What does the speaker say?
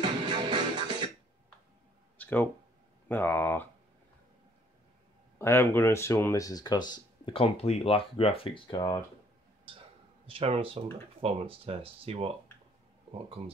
Let's go. Ah. I am going to assume this is because the complete lack of graphics card. Let's try and run some performance test, see what comes.